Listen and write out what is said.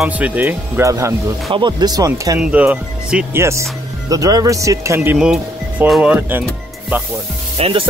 Comes with a grab handle. How about this one? Can the seat? Yes, the driver's seat can be moved forward and backward. And the